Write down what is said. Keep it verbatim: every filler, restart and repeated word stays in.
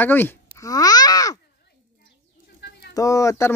કવિ? હા. તો અત્યારે.